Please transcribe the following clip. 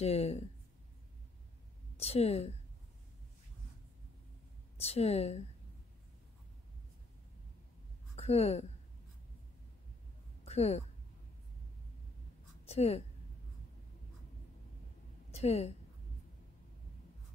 츠, 츠, 크, 크, 트, 트.